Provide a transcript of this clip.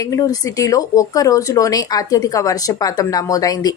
బెంగళూరు సిటీలో ఒక్క రోజులోనే అత్యధిక వర్షపాతం నమోదైంది.